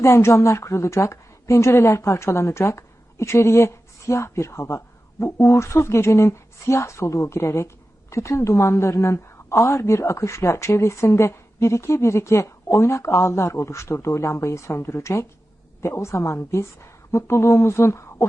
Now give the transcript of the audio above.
Birden camlar kırılacak, pencereler parçalanacak, içeriye siyah bir hava, bu uğursuz gecenin siyah soluğu girerek, tütün dumanlarının ağır bir akışla çevresinde birike birike oynak ağlar oluşturduğu lambayı söndürecek ve o zaman biz mutluluğumuzun o